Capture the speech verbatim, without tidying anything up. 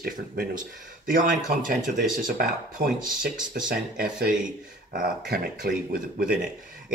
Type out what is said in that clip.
Different minerals. The iron content of this is about zero point six percent Fe uh, chemically with, within it.